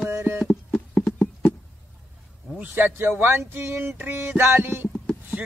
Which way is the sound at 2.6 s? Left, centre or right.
Right.